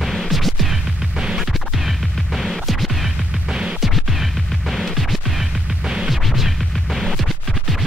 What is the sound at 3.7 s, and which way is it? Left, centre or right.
Music, centre.